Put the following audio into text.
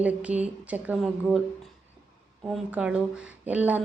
ಏಲಕ್ಕಿ, ಚಕ್ರ ಮೊಗ್ಗು, ಓಂಕಾಳು ಎಲ್ಲ.